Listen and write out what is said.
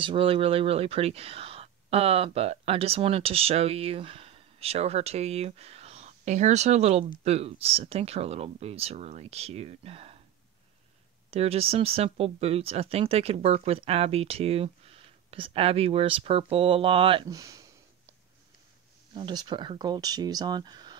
Really, really, really pretty. But I just wanted to show her to you. And here's her little boots. I think her little boots are really cute. They're just some simple boots. I think they could work with Abby too, because Abby wears purple a lot. I'll just put her gold shoes on.